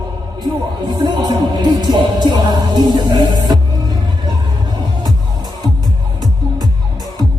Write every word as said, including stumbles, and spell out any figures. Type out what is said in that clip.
You are listening to D J J R in the mix.